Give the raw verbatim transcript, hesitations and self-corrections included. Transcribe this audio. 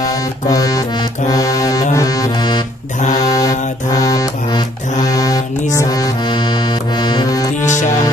আর কত কাল আমি ধা ধা পা ধা নি সা ধা দিশা।